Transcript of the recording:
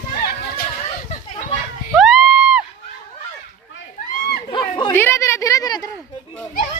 धीरे धीरे धीरे धीरे धीरे।